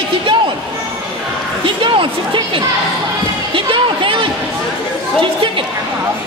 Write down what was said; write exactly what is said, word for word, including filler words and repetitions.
Keep going. Keep going. She's kicking. Keep going, Kaylee. She's kicking.